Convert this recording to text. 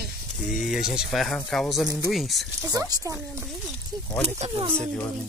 E a gente vai arrancar os amendoins. Mas onde tem amendoim aqui? Olha aqui pra você ver o amendoim.